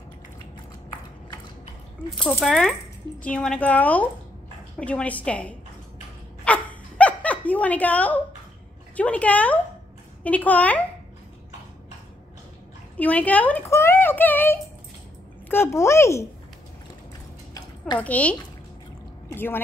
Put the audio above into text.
Cooper, do you want to go? Or do you want to stay? You want to go? Do you want to go? In the car? You want to go in the car? Okay. Good boy. Okay. Do you want